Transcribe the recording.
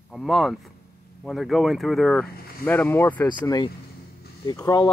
A month when they're going through their metamorphosis and they crawl